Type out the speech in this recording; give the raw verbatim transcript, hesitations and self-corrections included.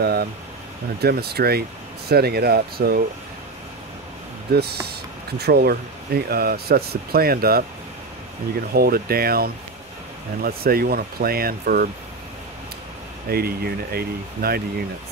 Um, I'm gonna demonstrate setting it up. So this controller uh, sets the plan up, and you can hold it down, and let's say you want to plan for eighty unit, eighty, ninety units.